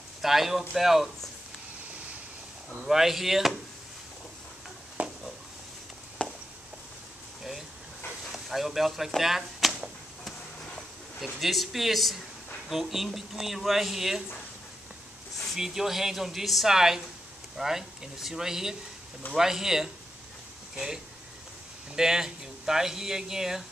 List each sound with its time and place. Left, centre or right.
0.2 s speech: centre
2.8 s speech: centre
5.0 s a sound: right
6.2 s a sound: left
8.3 s speech: centre
11.4 s speech: centre
15.5 s speech: centre